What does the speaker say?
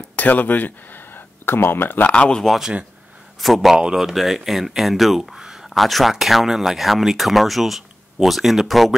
Television, come on, man. Like, I was watching football the other day, and dude, I tried counting like how many commercials was in the program.